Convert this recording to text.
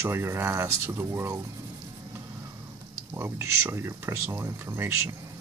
Show your ass to the world? Why would you show your personal information?